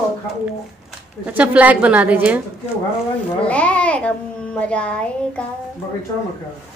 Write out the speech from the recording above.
अच्छा, फ्लैग बना दीजिए। फ्लैग मजा आएगा। बगीचा में।